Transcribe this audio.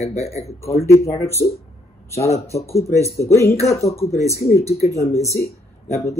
Quality products చాలా తక్కువ ప్రైస్తో కొని ఇంకా తక్కువ ప్రైస్కి మీరు టికెట్లు అమ్మేసి లేకపోతే.